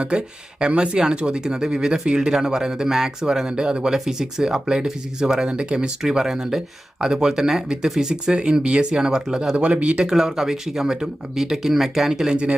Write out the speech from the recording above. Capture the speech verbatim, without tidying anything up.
നിങ്ങൾക്ക് M S C ആണ് ചോദിക്കുന്നത്. വിവിധ ഫീൽഡിലാണ് പറയുന്നത്. മാത്സ് പറയുന്നുണ്ട്, അതുപോലെ physics, applied physics പറയുന്നുണ്ട്, കെമിസ്ട്രി പറയുന്നുണ്ട്. അതുപോലെ തന്നെ with physics in B S C ആണ് പറഞ്ഞിട്ടുള്ളത്. അതുപോലെ ബി ടെക് ഉള്ളവർക്ക് അപേക്ഷിക്കാൻ പറ്റും. B Tech in mechanical engineering.